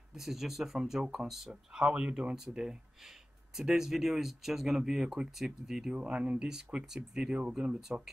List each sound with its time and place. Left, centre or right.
0.1 s speech: centre
1.5 s speech: centre
5.9 s speech: centre